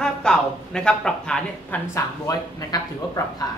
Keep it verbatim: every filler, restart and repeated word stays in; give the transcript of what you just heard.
ภาพเก่านะครับปรับฐานเนี่ย หนึ่งพันสามร้อย นะครับถือว่าปรับฐาน